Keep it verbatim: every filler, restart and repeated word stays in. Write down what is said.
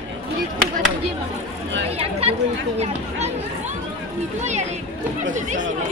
Il est trop fatigué, maman. Il y a quatre ans, il y a trois ans, il doit y aller. Comment se fait?